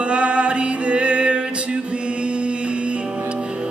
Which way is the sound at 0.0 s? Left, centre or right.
Right.